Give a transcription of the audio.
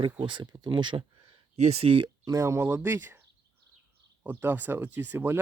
Абрикоси, тому що якщо її не омолодить, от та вся, оці всі.